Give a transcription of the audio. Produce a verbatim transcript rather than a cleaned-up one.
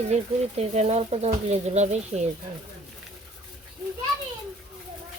গুঁড়িতে এখানে অল্প জল দিলে ঝোলা বেশি হয়ে যায়।